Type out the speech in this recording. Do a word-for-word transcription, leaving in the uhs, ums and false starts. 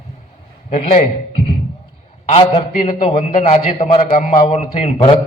એટલે આ ધરતીને તો વંદન આજે તમારા ગામમાં આવવાનું થયું. ભરત.